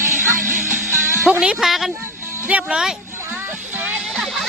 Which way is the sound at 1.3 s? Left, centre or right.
Right.